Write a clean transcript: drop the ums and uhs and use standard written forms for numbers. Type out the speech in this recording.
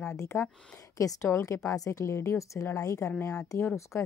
राधिका के स्टॉल के पास एक लेडी उससे लड़ाई करने आती है और उसका।